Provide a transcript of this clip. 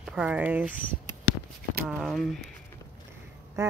Price. That